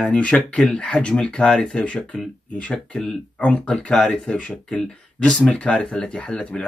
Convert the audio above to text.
يعني يشكل حجم الكارثة، يشكل عمق الكارثة، يشكل جسم الكارثة التي حلت بالعراق.